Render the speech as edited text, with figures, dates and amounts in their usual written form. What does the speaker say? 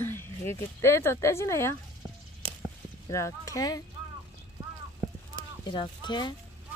이렇게 떼도 떼지네요. 이렇게 이렇게.